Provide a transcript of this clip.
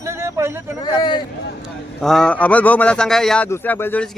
अमोल भाऊ, मला सांगा, या दुसऱ्या बैलजोडीची.